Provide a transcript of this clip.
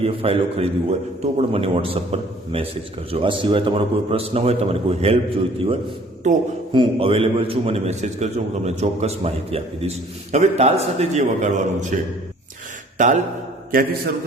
ફાઇલો ખરીદવી હોય તો પણ મને વોટ્સઅપ પર મેસેજ કરજો. આ સિવાય તમારો કોઈ પ્રશ્ન હોય, તમારે કોઈ હેલ્પ જોઈતી હોય તો હું અવેલેબલ છું. મને મેસેજ કરજો, હું તમને ચોક્કસ માહિતી આપી દઈશ. હવે તાલ સાથે જે વગાડવાનું છે, તાલ ક્યાંથી શરૂ?